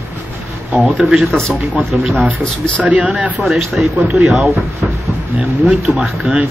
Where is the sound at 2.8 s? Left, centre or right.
Centre.